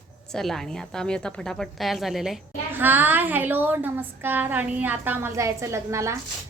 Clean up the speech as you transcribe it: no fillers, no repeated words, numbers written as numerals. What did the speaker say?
चला, आणि आता आम्ही आता फटाफट तयार झालेलं आहे. हाय, हॅलो, नमस्कार. आणि आता आम्हाला जायचं लग्नाला.